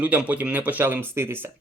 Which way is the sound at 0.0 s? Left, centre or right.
Right.